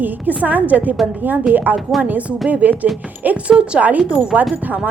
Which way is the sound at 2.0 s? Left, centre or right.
Right.